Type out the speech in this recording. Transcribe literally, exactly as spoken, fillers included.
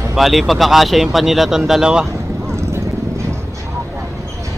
Bali, pagkakasya yung pa nila tong dalawa.